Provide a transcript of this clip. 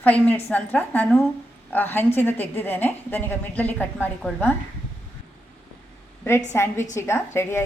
5 minutes ನಂತರ ನಾನು ಹಂಚಿಂದ ತೆಗೆದಿದ್ದೇನೆ. ಇದನ್ನೀಗ ಮಿಡ್ಲಲ್ಲಿ cut ಮಾಡಿಕೊಳ್ಳುವ. ಬ್ರೆಡ್ ಸ್ಯಾಂಡ್ವಿಚ್ ಈಗ ರೆಡಿ.